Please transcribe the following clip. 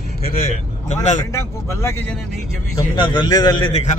फिर हमारे फ्रेंड को बल्ला के जने नहीं जबी। तुमना जल्दी जल्दी दिखाना।